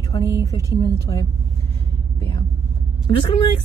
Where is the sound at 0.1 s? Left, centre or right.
Centre.